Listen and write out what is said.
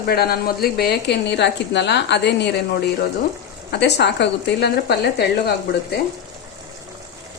ಬೇಡ. ನಾನು ಮೊದಲಿಗೆ ಬೇಯಕ್ಕೆ ನೀರು ಹಾಕಿದ್ನಲ್ಲ, ಅದೇ ನೀರೇ ನೋಡಿ ಇರೋದು, ಅದೇ ಸಾಕಾಗುತ್ತೆ. ಇಲ್ಲಾಂದರೆ ಪಲ್ಯ ತೆಳ್ಳಗಾಗ್ಬಿಡುತ್ತೆ.